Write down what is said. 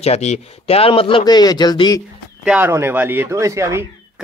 चाहती है। तैयार मतलब कि ये जल्दी तैयार होने वाली है, तो इसे अभी।